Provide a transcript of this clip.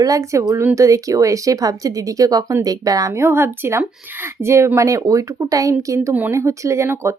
লাগছে বলুন তো দেখি। ও এসে ভাবছে দিদিকে কখন দেখবে, আর আমিও ভাবছিলাম যে মানে ওইটুকু টাইম কিন্তু মনে হচ্ছিলো যেন কত।